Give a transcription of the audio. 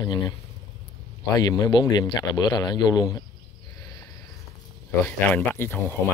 Nha anh em. Quá gì mới 4 đêm chắc là bữa ra là nó vô luôn. Rồi ra mình bắt với hộ.